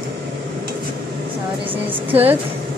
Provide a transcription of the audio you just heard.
So this is cooked.